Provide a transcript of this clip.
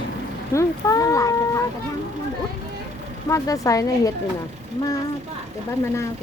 หืมป้า ยังหลายแต่ถามกันยังยังอุด มาแต่ใส่ในเห็ดนี่นะ มาแต่บ้านมะนาว.